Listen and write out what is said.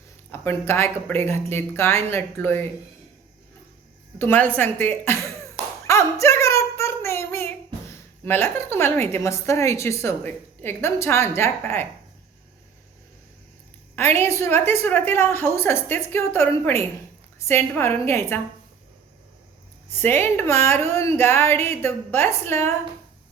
आपण काय कपडे घातलेत, काय नटलोय. तुम्हाला सांगते, आमच्या घरात तर नेहमी, मला तर तुम्हाला माहिती आहे मस्त राहायची सवय, एकदम छान जॅक पॅक. आणि सुरुवाती सुरुवातीला हौस असतेच की हो तरुणपणी, सेंट मारून घ्यायचा. सेंट मारून गाडीत बसलं.